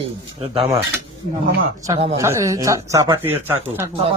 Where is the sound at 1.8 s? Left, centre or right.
Centre.